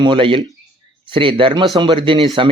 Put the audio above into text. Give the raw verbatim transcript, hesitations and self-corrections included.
மூலையில் ஸ்ரீ தர்மசம்வர்த்தினி சமே.